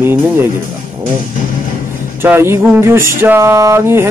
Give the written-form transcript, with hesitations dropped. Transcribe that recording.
있는 얘기를 하고. 자, 이군규 시장이.